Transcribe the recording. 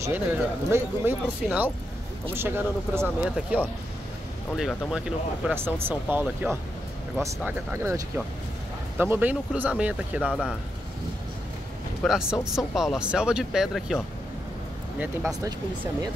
Gênero, do meio pro final. Estamos chegando no cruzamento aqui, ó. Então liga, estamos aqui no coração de São Paulo aqui, ó. O negócio tá grande aqui, ó. Estamos bem no cruzamento aqui no coração de São Paulo, a selva de pedra aqui, ó. Né, tem bastante policiamento.